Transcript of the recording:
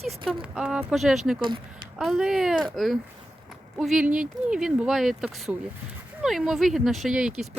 Таксистом, а пожежником, але у вільні дні він буває таксує. Ну, йому вигідно, що є якісь.